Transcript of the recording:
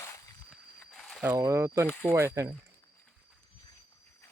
แถวต้นกล้วยแถวนี้